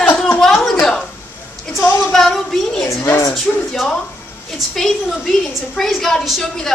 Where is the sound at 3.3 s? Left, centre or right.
Centre.